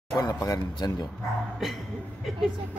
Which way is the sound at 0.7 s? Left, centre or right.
Left.